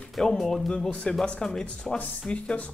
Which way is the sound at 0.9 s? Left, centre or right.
Left.